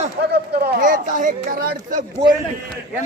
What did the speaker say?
हेच आहे कराडचं गोल्ड.